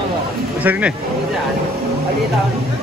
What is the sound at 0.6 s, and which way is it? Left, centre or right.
Speech, centre.